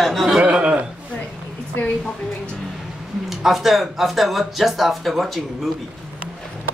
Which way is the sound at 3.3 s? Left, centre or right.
Centre.